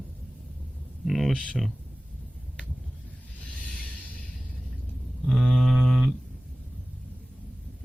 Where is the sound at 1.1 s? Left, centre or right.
Centre.